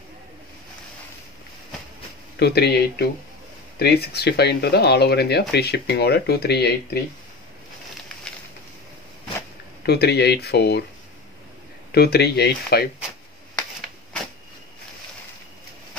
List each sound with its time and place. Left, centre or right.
2.3 s speech: left
9.8 s speech: left
11.9 s speech: left